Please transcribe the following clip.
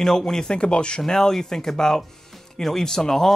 You know, when you think about Chanel, you think about, you know, Yves Saint Laurent.